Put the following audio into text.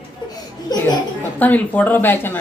ఇక మొత్తం వీళ్ళు ఫోటో బ్యాచ్ అన్నట్టు.